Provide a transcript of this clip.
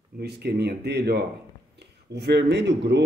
No esqueminha dele, ó. O vermelho grosso.